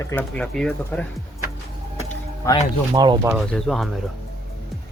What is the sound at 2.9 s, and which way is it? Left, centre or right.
Speech, centre.